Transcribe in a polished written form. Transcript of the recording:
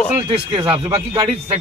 Personal test के हिसाब से, बाकी गाड़ी।